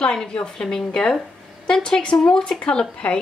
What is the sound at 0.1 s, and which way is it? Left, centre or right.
A woman's voice, left.